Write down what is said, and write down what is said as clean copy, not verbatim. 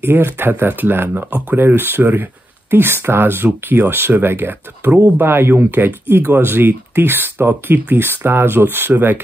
Érthetetlen, akkor először tisztázzuk ki a szöveget. Próbáljunk egy igazi, tiszta, kitisztázott szöveg.